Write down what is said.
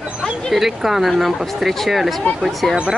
Пеликаны нам повстречались по пути обратно.